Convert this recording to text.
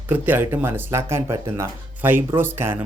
കൃത്യമായിട്ട് മനസ്സിലാക്കാൻ പറ്റുന്ന ഫൈബ്രോ സ്കാനും.